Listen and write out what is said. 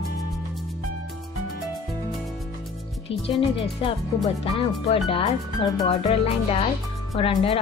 Teacher ने जैसे आपको बताया, ऊपर डार्क और border line dark और अंडर।